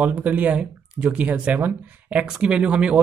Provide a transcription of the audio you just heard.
कर लिया है जो कि है 7। x की वैल्यू हमें और।